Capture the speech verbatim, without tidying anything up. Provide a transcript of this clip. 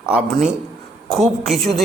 আপনি খুব কিছুদিন।